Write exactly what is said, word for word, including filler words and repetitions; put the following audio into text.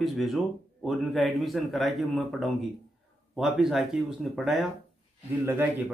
भेजो और इनका एडमिशन करा के मैं पढ़ाऊंगी। वापस आके उसने पढ़ाया, दिल लगा के।